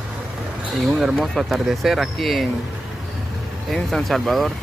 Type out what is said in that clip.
Y un hermoso atardecer aquí en San Salvador.